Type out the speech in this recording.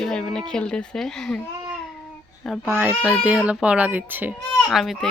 ভাই বোনে খেলতেছে, আর মা এপাশ দিয়ে হলো পড়া দিচ্ছে। আমি তো।